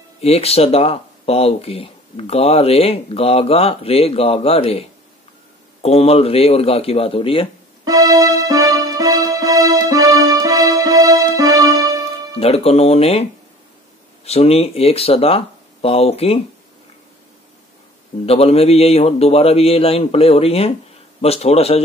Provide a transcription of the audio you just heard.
एक सदा पाव की, गा रे गा गा रे गा गा रे, कोमल रे और गा की बात हो रही है। धड़कनों ने सुनी एक सदा पाव की, डबल में भी यही हो, दोबारा भी यही लाइन प्ले हो रही है, बस थोड़ा सा।